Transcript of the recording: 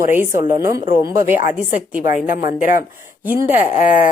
முறை சொல்லணும். ரொம்பவே அதிசக்தி வாய்ந்த மந்திரம். இந்த.